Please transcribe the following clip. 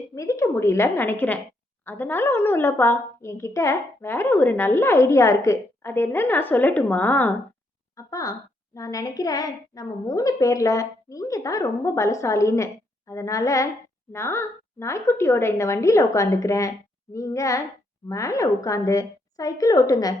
மிதிக்க முடியலன்னு நினைக்கிறேன். அதனால ஒன்றும் இல்லைப்பா, என்கிட்ட வேற ஒரு நல்ல ஐடியா இருக்கு. அது என்ன நான் சொல்லட்டுமா? அப்பா, நான் நினைக்கிறேன் நம்ம 3 பேரில் நீங்கள் தான் ரொம்ப பலசாலின்னு. அதனால் நான் நாய்க்குட்டியோட இந்த வண்டியில் உட்காந்துக்கிறேன், நீங்கள் மேலே உட்காந்து சைக்கிள் ஓட்டுங்க.